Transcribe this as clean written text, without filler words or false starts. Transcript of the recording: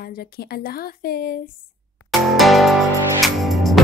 रखें। अल्लाह हाफ़िज़।